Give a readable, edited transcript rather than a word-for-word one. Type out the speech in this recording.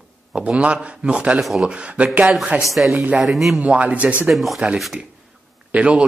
Və bunlar müxtəlif olur və qəlb xəstəliklərinin müalicəsi də müxtəlifdir. Elə olur.